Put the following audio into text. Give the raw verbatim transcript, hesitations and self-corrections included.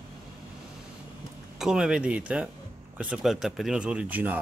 Come vedete, questo qua è il tappetino suo originale.